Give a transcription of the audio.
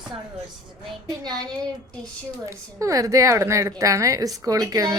ആണ് മേടിച്ചിരുന്നത്. ഞാൻ ടിഷ്യൂ മേടിച്ചിട്ടുണ്ട്. വെറുതെ അവിടെ നിന്ന് എടുത്താണ് സ്കൂളിലേക്ക്.